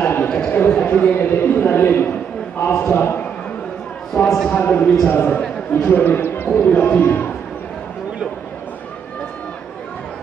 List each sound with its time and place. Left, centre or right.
0.0 s a sound: left
0.3 s a man's voice: left
1.1 s a man's voice: left